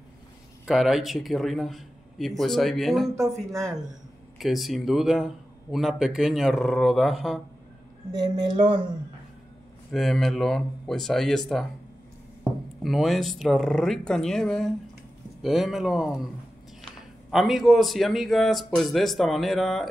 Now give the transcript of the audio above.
Caray, chiquirrina. Y pues ahí viene. Punto final. Que sin duda una pequeña rodaja de melón. De melón. Pues ahí está. Nuestra rica nieve de melón. Amigos y amigas, pues de esta manera.